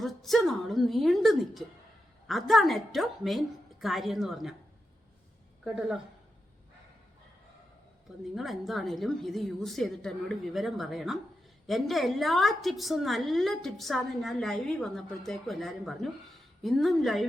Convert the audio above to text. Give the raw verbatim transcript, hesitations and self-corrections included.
കുറച്ച് നാളും നീണ്ടു നിൽക്കും. അതാണ് ഏറ്റവും മെയിൻ കാര്യം എന്ന് പറഞ്ഞാൽ, കേട്ടല്ലോ. അപ്പം നിങ്ങൾ എന്താണേലും ഇത് യൂസ് ചെയ്തിട്ട് എന്നോട് വിവരം പറയണം. എന്റെ എല്ലാ ടിപ്സും നല്ല ടിപ്സാണ്. ഞാൻ ലൈവിൽ വന്നപ്പോഴത്തേക്കും എല്ലാവരും പറഞ്ഞു. ഇന്നും ലൈവ്.